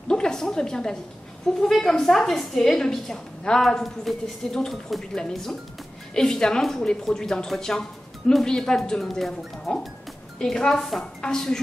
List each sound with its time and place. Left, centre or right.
0.1 s a woman's voice: centre